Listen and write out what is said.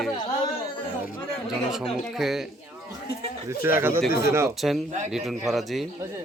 জনসমক্ষে করছেন লিটন ফরাজি।